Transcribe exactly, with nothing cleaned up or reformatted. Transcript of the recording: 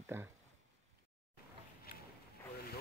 Está.